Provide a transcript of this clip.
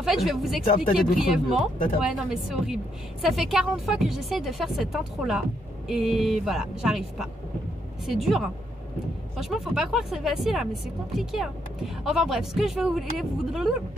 En fait, je vais vous expliquer brièvement. Ouais, non, mais c'est horrible. Ça fait 40 fois que j'essaye de faire cette intro-là. Et voilà, j'arrive pas. C'est dur, hein. Franchement, faut pas croire que c'est facile, hein, mais c'est compliqué, hein. Enfin bref, ce que je vais vous...